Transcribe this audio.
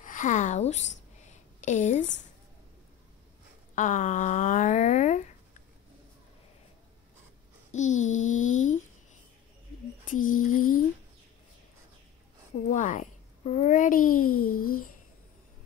House is R E D Y. Ready.